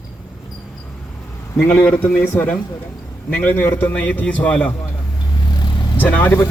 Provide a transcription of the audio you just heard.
നിങ്ങൾ ഉയർത്തുന്ന ഈ സ്വരം, നിങ്ങൾ ഉയർത്തുന്ന ഈ തീജ്വാല ജനാധിപത്യ.